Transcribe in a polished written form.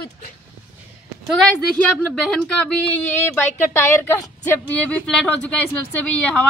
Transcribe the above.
तो गाइस देखिए अपने बहन का भी ये बाइक का टायर का जब ये भी फ्लैट हो चुका है, इसमें से भी ये हवा।